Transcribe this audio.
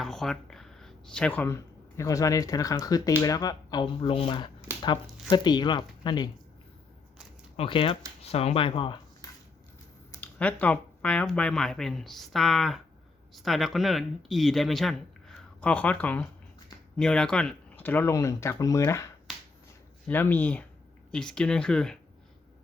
Cost ใช้ความในความสามารถในแต่ละครั้งคือตีไปแล้วก็เอาลงมาทับเพื่อตีอีกรอบนั่นเอง โอเคครับสองใบพอ และต่อไปครับใบใหม่เป็น Star Dragoner E Dimension Call cost ของ Neo Dragon จะลดลงหนึ่งจากบนมือนะ แล้วมีอีก skill หนึงคือ